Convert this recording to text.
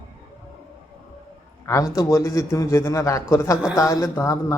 আমি তো বলি যে তুমি যদি না রাগ করে থাকো তাহলে দাঁত না।